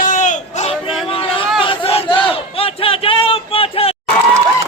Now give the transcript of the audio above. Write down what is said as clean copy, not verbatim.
પાછા જાઓ, પાછા.